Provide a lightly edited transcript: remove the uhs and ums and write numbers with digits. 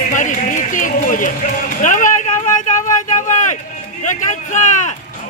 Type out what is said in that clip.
Смотри, впритык будет. Давай, давай, давай, давай! До конца!